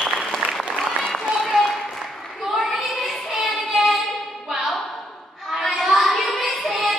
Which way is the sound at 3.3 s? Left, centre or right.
Centre.